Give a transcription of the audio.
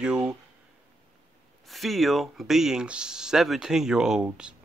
You feel being 17-year-olds?